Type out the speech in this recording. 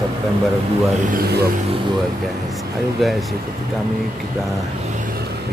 September 2022 guys. Ayo guys, ikuti kami, kita.